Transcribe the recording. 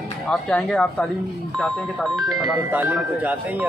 आप चाहेंगे, आप तालीम चाहते हैं कि तालीम के मैदान में तालीम को चाहते हैं।